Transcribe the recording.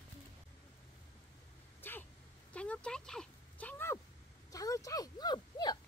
ចែចែងើបចែចែចែងើបចែអើយចែងើបនេះ។